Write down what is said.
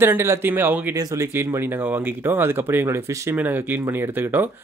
இந்த ரெண்டு எல்லாத்தையுமே அவங்ககிட்டயே சொல்லி க்ளீன் பண்ணி நாங்கள் வாங்கிக்கிட்டோம். அதுக்கப்புறம் எங்களுடைய ஃபிஷ்ஷுமே நாங்கள் க்ளீன் பண்ணி எடுத்துக்கிட்டோம்.